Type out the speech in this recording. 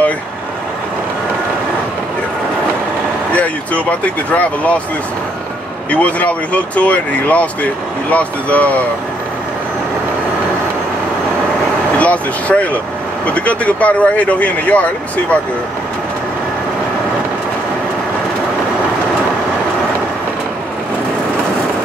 Yeah, YouTube, I think the driver lost this. He wasn't always hooked to it, and he lost it. He lost his trailer. But the good thing about it right here, though, here in the yard, let me see if I could.